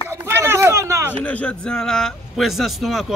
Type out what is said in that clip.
Jounen jodi an la, prezans nou ankò.